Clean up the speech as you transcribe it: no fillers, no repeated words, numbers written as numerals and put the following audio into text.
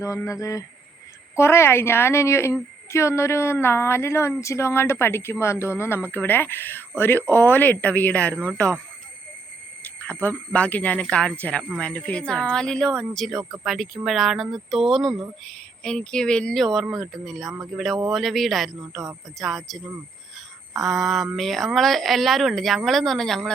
തോന്നുന്നത് കുറേ ആയി. എനിക്ക് തോന്നുന്നൊരു 4ലോ 5ലോ അങ്ങാണ്ട് പഠിക്കുമ്പോൾ തോന്നുന്നു നമുക്കിവിടെ ഒരു ഓലയിട്ട വീടായിരുന്നു കേട്ടോ. അപ്പം ബാക്കി ഞാൻ കാണിച്ചു തരാം ഉമ്മേന്റെ ഫേസ്. 4ലോ 5ലോ ഒക്കെ പഠിക്കുമ്പോഴാണെന്ന് തോന്നുന്നു, എനിക്ക് വലിയ ഓർമ്മ കിട്ടുന്നില്ല. നമുക്കിവിടെ ഓല വീടായിരുന്നു കേട്ടോ. അപ്പം ചാച്ചനും അമ്മയും ഞങ്ങൾ എല്ലാവരും ഉണ്ട്. ഞങ്ങളെന്ന് പറഞ്ഞാൽ ഞങ്ങൾ.